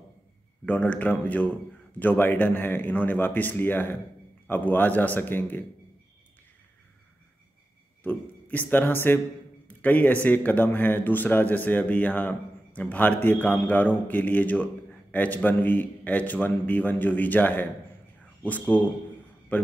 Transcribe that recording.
Donald Trump जो जो Biden है, इन्होंने वापस लिया है, अब वो आ जा सकेंगे। तो इस तरह से कई ऐसे कदम हैं। दूसरा, जैसे अभी यहाँ भारतीय कामगारों के लिए जो H-1B1 जो वीज़ा है उसको।